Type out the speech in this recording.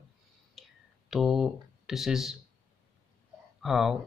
તો this is how.